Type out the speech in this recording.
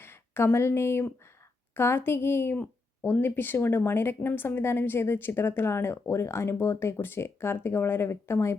കമലിനെയും കാർത്തികയെയും ഒന്നിപ്പിച്ചുകൊണ്ട് മണിരത്നം സംവിധാനം ചെയ്ത ചിത്രത്തിലാണ് ഒരു അനുഭവത്തെക്കുറിച്ച് കാർത്തിക വളരെ വ്യക്തമായി.